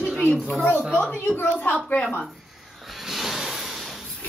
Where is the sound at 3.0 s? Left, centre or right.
Centre.